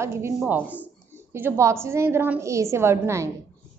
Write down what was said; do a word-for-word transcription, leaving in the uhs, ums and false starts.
Given box. ये जो boxes हैं, इधर हम ए से वर्ड बनाएंगे।